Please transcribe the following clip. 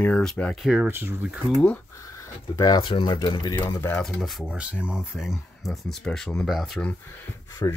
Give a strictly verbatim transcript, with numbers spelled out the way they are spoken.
Mirrors back here, which is really cool. The bathroom, I've done a video on the bathroom before, same old thing. Nothing special in the bathroom. Fridge.